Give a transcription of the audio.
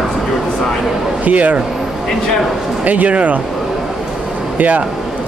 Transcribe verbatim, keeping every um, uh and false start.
Your design Here. In general. In general. Yeah.